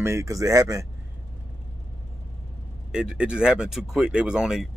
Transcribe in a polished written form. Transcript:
I mean, because it happened, it just happened too quick. They was only